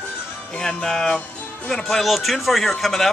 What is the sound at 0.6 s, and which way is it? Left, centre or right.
Music, centre.